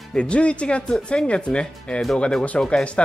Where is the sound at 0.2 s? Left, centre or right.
Left.